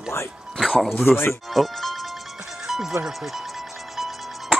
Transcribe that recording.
Carl Lewis. Oh.